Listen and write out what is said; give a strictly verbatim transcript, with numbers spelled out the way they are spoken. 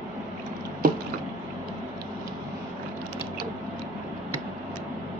(no speech)